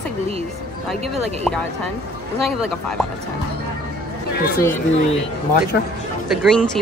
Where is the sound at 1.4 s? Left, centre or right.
Centre.